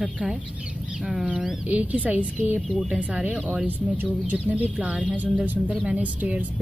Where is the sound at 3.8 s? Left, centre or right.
Centre.